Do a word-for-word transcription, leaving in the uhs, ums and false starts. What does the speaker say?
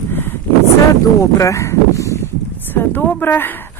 І це добре. Це добре.